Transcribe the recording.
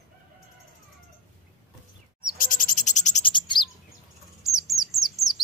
(no speech)